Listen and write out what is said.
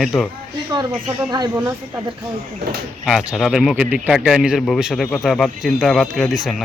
এই তো। কি করবো, ছোট ভাই বোন আছে, তাদের খাওয়াইতে হবে। আচ্ছা, তাদের মুখের দিক তাকায় নিজের ভবিষ্যতের কথা বাদ চিন্তা বাদ করে দিচ্ছেন।